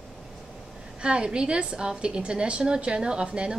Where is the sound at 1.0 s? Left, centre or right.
Right.